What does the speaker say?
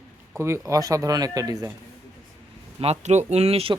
খুবই অসাধারণ একটা ডিজাইন, মাত্র 1900।